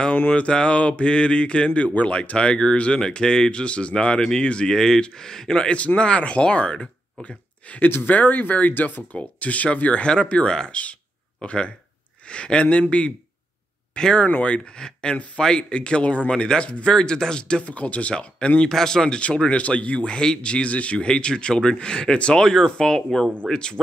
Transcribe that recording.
Without pity can do. We're like tigers in a cage. This is not an easy age. You know, it's not hard. Okay. It's very, very difficult to shove your head up your ass. Okay. And then be paranoid and fight and kill over money. That's difficult as hell. And then you pass it on to children. It's like, you hate Jesus. You hate your children. It's all your fault. It's